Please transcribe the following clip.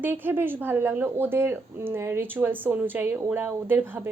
দেখে বেশ ভালো লাগলো। ওদের রিচুয়ালস অনুযায়ী ওরা ওদের ভাবে।